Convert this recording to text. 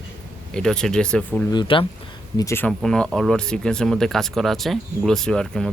এটা হচ্ছে ড্রেসের ফুল ভিউটা। নিচে সম্পূর্ণ অল ওভার সিকোয়েন্সের মধ্যে কাজ করা আছে, গ্লোসি ওয়ার্কের মধ্যে।